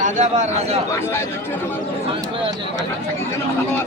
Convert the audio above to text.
রাজা বা রাজা।